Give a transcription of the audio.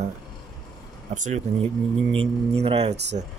Абсолютно не нравится.